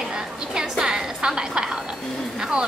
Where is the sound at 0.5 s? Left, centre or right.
Centre.